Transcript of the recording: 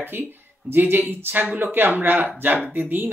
রাখি, যে যে ইচ্ছাগুলোকে আমরা জাগতে দিই।